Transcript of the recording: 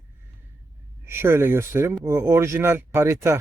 Şöyle göstereyim. Bu orijinal harita.